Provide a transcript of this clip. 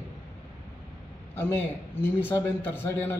અમે નિમિષાબેન તરસાડિયાના.